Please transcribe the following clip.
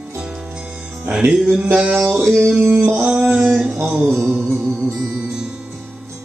And even now in my arms.